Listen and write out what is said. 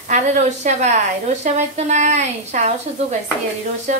আরে রইসা ভাই, রইসা ভাই তো নাই, সাহস যোগাইছি। আরে রইসা।